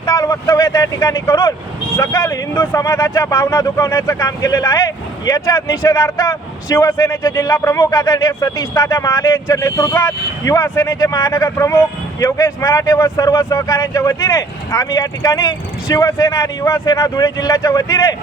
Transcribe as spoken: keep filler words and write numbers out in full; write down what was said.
वक्तव्य त्या ठिकाणी करून सकल हिंदू समाजाच्या भावना दुखवण्याचं काम केलेलं आहे. याच्याच निषेधार्थ शिवसेनेचे जिल्हा प्रमुख आदरणीय सतीश तात्या महाले यांच्या नेतृत्वात युवा सेनेचे महानगर प्रमुख योगेश मराठे व सर्व सहकाऱ्यांच्या वतीने आम्ही या ठिकाणी शिवसेना आणि युवा सेना धुळे जिल्ह्याच्या वतीने.